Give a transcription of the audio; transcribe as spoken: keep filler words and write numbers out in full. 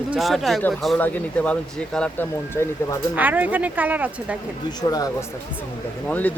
দুইশো টাকা গজ। যেটা ভালো লাগে নিতে পারবেন, যে কালারটা মন চাই নিতে পারবেন। আরো এখানে কালার আছে দেখেন। দুইশো টাকা গজ থাকতেছে দেখেন, অনলি।